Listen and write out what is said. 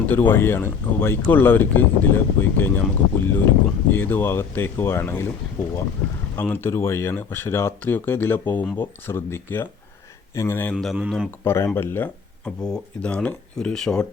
അങ്ങനത്തെ ഒരു വഴിയാണ്. ബൈക്കുള്ളവർക്ക് ഇതിൽ പോയി കഴിഞ്ഞാൽ നമുക്ക് പുല്ലൂർക്കും ഏത് ഭാഗത്തേക്ക് വേണമെങ്കിലും പോവാം. അങ്ങനത്തെ ഒരു വഴിയാണ്. പക്ഷെ രാത്രിയൊക്കെ ഇതിലെ പോകുമ്പോൾ ശ്രദ്ധിക്കുക, എങ്ങനെ എന്താണെന്നൊന്നും നമുക്ക് പറയാൻ പറ്റില്ല. അപ്പോൾ ഇതാണ് ഒരു ഷോർട്ട്.